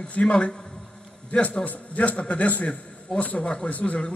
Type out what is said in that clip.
Imali 250 osoba koji su uzeli.